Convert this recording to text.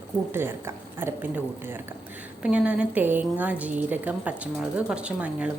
കൂട്ട് ചേർക്കാം, അരപ്പിന്റെ കൂട്ട് ചേർക്കാം. അപ്പം ഞാനതിന് തേങ്ങ, ജീരകം, പച്ചമുളക്, കുറച്ച് മഞ്ഞൾ.